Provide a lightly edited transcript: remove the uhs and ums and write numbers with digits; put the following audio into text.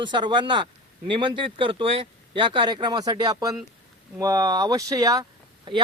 सर्वांना निमंत्रित करतोय. या कार्यक्रमासाठी आपण अवश्य या.